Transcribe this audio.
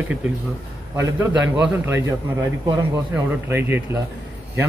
తెలుసు. వాళ్ళిద్దరూ దానికోసం ట్రై చేస్తున్నారు, అధికారం కోసం ఎవడో ట్రై చేయట్లా.